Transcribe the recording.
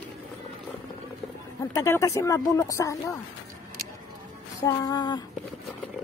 Ang tagal kasi mabulok sa ano. Sa.